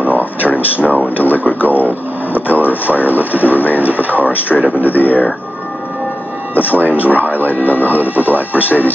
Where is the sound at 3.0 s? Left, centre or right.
Left.